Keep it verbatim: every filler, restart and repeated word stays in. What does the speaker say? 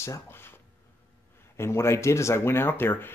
And what I did is I went out there.